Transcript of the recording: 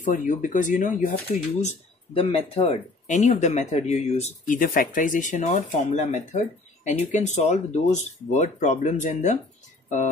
For you, because you know you have to use the method, any of the method you use, either factorization or formula method, and you can solve those word problems and the